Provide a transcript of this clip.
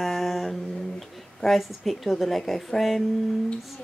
And Grace has picked all the Lego friends.